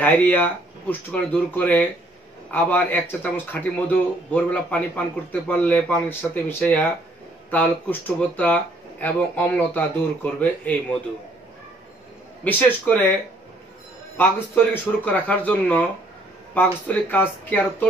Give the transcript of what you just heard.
Diarrhoea, কোষ্ঠকাঠিন্য দূর করে। আবার 1 চা চামচ খাঁটি মধু ভোরবেলা পানি পান করতে পারলে পানির সাথে মিশাইয়া, তাহলে কোষ্ঠবদ্ধতা এবং অম্লতা দূর করবে এই মধু। বিশেষ করে পাকস্থলীকে সুরক্ষা রাখার জন্য, পাকস্থলীর কাজকে আরো।